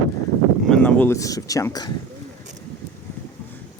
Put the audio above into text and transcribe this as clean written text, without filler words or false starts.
Ми на вулиці Шевченка.